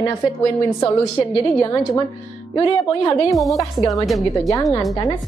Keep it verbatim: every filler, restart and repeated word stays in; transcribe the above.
Benefit, win-win solution. Jadi jangan cuman, yaudah ya, pokoknya harganya mau murah segala macam gitu. Jangan, karena.